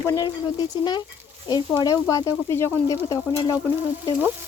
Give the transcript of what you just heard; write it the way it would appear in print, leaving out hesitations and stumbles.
লবণের হলুদ দিচ্ছি না, এরপরেও বাঁধাকপি যখন দেবো তখনও লবণ হলুদ দেবো।